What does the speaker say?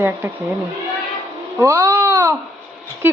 একটা খেয়ে নি। ও। কি?